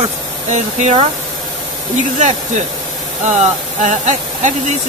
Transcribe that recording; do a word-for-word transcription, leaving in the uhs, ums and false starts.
Is here exact uh, uh, axis.